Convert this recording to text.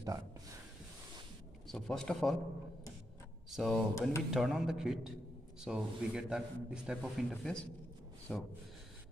Start. So first of all, so when we turn on the kit, so we get that this type of interface. So